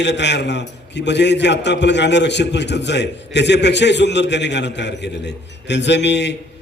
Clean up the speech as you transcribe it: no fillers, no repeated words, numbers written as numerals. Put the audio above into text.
तयार ना की म्हणजे जे आत्ता आपलं गाणं रक्षित प्रतिष्ठानचं आहे त्याच्यापेक्षाही सुंदर त्याने गाणं तयार केलेलं आहे. त्यांचं मी.